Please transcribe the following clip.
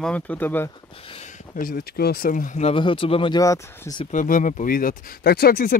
Máme pro tebe. Takže teďko jsem navrhl, co budeme dělat, že si budeme povídat. Tak co, jak jsi se